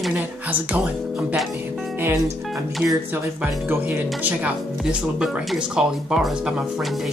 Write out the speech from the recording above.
Internet, how's it going? I'm Batman, and I'm here to tell everybody to go ahead and check out this little book right here. It's called Ibara. It's by my friend.